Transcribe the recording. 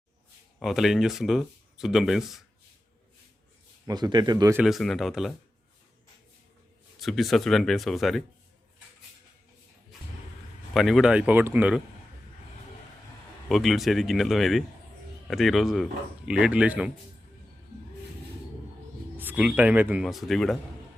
అవతల ఏం చేస్తుండో చూద్దాం ఫ్రెండ్స్. మా శృతి అయితే దోశలు వేస్తుందంట అవతల. చూపిస్తా చూడండి ఫ్రెండ్స్ ఒకసారి. పని కూడా అయిపోగొట్టుకున్నారు. ఓకిలు ఉడిచేది, గిన్నెలు తోమేది. అయితే ఈరోజు లేట్ లేచినాం, స్కూల్ టైం అవుతుంది మా శృతి కూడా.